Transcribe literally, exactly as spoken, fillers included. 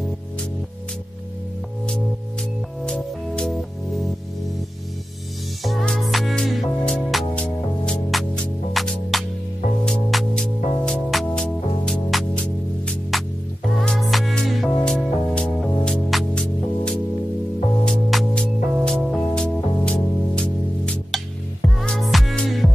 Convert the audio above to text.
(no speech)